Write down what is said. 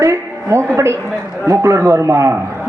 மூக்குப்படி. மூக்குல இருந்து வருமா?